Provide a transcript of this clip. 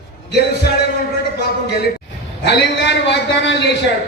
గెలుస్తాడేమనుకుంటే పాపం అలీం గారు వాగ్దానాలు చేశాడు.